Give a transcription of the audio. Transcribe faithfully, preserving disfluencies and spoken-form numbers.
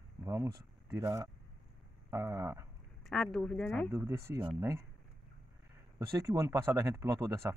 Vamos tirar a, A dúvida, né? a dúvida esse ano, né? Eu sei que o ano passado a gente plantou dessa